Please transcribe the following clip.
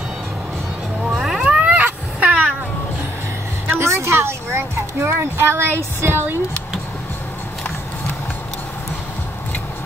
Wow. And we're in Cali. We're in Cali. You're in LA, Sally.